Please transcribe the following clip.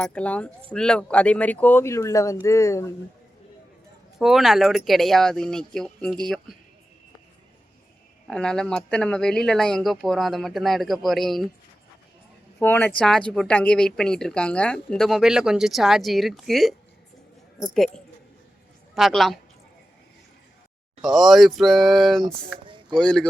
பார்க்கலாம் உள்ள. அதே மாதிரி கோவில் உள்ள வந்து ஃபோன் அலௌடு கிடையாது இன்றைக்கும் இங்கேயும். அதனால் மற்ற நம்ம வெளியிலலாம் எங்கே போகிறோம் அதை மட்டும்தான் எடுக்க போகிறேன். ஃபோனை சார்ஜ் போட்டு அங்கேயே வெயிட் பண்ணிகிட்டு இருக்காங்க. இந்த மொபைலில் கொஞ்சம் சார்ஜ் இருக்குது. ஓகே, பார்க்கலாம். ஹாய் ஃப்ரெண்ட்ஸ், கோயிலுக்கு.